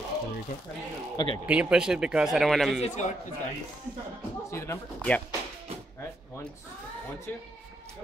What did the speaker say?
Okay. Can you push it because I don't want to. It's going. It's going. See the number? Yep. All right. 1, 1, 2.